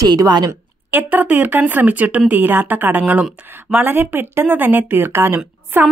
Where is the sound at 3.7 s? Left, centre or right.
Right.